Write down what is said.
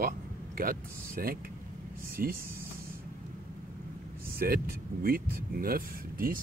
3, 4, 5, 6, 7, 8, 9, 10.